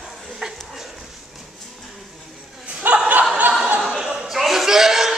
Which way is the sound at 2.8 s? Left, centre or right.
Right.